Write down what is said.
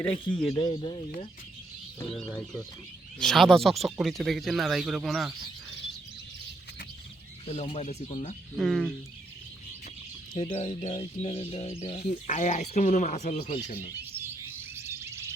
এটা কি? এটা এটা এটা সাদা চকচক করিতে দেখেছেন না, রাই করে পোনা। লম্বা, এটা চিকন না। হুম। এটা এটা কিনারে এটা এটা। কি আজকে মনে হয় মাছ হলো ফেলছে না।